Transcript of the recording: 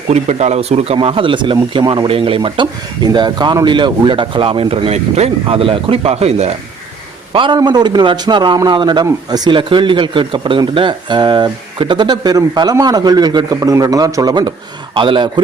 குறிப்பிட்ட அளவு சுருக்கமாக அதில் சில முக்கியமான விடயங்களை மட்டும் இந்த காணொலியில் உள்ளடக்கலாம் என்று நினைக்கின்றேன். அதில் குறிப்பாக இந்த பாராளுமன்ற உறுப்பினர் அர்ச்சுனா ராமநாதனிடம் சில கேள்விகள் கேட்கப்படுகின்றன. கிட்டத்தட்ட பெரும் பலமான கேள்விகள் கேட்கப்படுகின்றன தான் சொல்ல வேண்டும். அதில்.